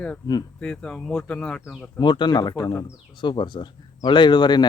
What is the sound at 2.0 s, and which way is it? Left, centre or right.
Speech, left.